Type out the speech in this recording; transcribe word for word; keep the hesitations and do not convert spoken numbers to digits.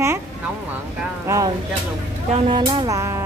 Khác. Nóng mà cá Ờ. chết luôn. Cho nên nó là.